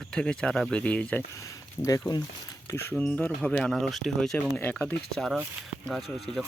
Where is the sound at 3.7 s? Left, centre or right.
Centre.